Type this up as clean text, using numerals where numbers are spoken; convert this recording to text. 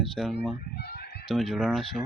ચેનલમાં તમે જોડાણા છો.